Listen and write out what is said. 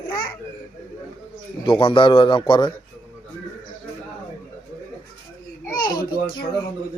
দোকানদার এরকম করে।